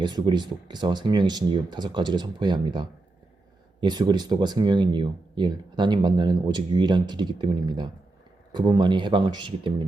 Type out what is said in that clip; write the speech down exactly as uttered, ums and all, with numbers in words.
예수 그리스도께서 생명이신 이유 다섯 가지를 선포해야 합니다. 예수 그리스도가 생명인 이유 일. 하나님 만나는 오직 유일한 길이기 때문입니다. 그분만이 해방을 주시기 때문입니다.